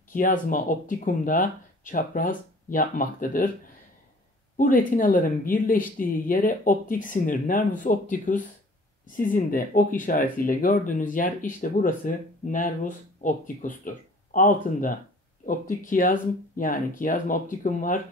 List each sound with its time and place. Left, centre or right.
0.1 s speech: left
4.6 s speech: left